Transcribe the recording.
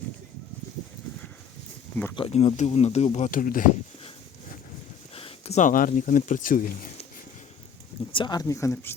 В Аркаді на диво багато людей. Казала, арніка не працює. Ця арніка не працює.